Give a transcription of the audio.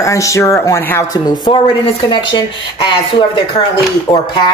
Unsure on how to move forward in this connection, as whoever they're currently or past.